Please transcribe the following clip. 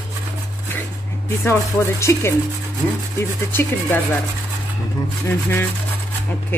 This is for the chicken. This is the chicken gazar. Okay.